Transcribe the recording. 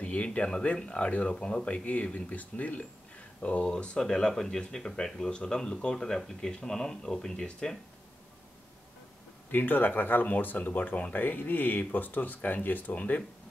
ఏంటి అన్నది ఆడియో రూపంలో పైకి వినిపిస్తుంది. సో అది ఎలా పనిచేస్తుంది ఇక్కడ ప్రాక్టికల్గా చూద్దాం. లుకౌటర్ అప్లికేషన్ మనం ఓపెన్ చేస్తే దీంట్లో రకరకాల మోడ్స్ అందుబాటులో ఉంటాయి. ఇది ప్రస్తుతం స్కాన్ చేస్తూ ఉంది.